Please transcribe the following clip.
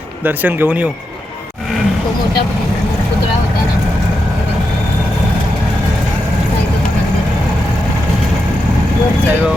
दर्शन घेऊन येऊ. तो मोठा पुतळा होता ना, साईबाबा मंदिर वरती. साईबाबा.